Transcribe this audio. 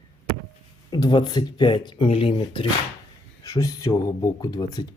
25 мм. Що з цього боку 25.